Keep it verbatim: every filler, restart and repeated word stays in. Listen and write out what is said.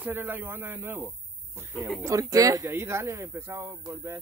Hacer la Joana de nuevo. ¿Por qué, vos? ¿Por qué? Pero de ahí dale, empezado a volver.